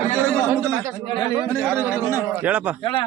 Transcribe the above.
ಹೇಳಪ್ಪ.